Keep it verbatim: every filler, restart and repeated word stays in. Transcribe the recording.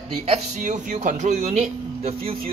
The F C U fuel control unit, the fuel